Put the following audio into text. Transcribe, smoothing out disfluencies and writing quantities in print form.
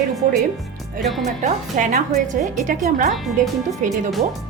এর উপরে এরকম একটা ফেনা হয়েছে, এটাকে আমরা তুলে কিন্তু ফেলে দেবো।